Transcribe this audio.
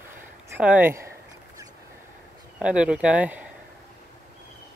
Hi. Hi, little guy.